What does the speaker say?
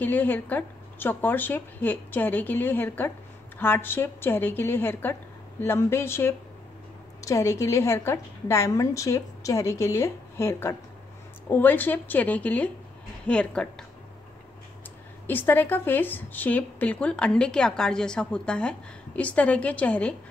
के लिए hair cut, चौकोर शेप चेहरे के लिए hair cut, heart shape चेहरे के लिए हेयर कट, लंबे शेप चेहरे के लिए hair cut, diamond shape चेहरे के लिए hair cut, Oval shape चेहरे के लिए हेयर कट। इस तरह का फेस शेप बिल्कुल अंडे के आकार जैसा होता है। इस तरह के चेहरे।